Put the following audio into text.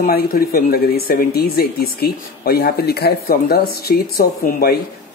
जमाने की थोड़ी फिल्म लग रही है, 70s 80s की। और यहाँ पे लिखा है from the streets of Mumbai.